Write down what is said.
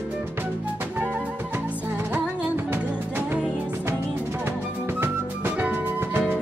사랑하는 그대의 생일날.